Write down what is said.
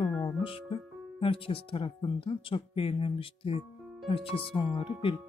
Olmuş ve herkes tarafından çok beğenilmişti. Herkes onları birbirine.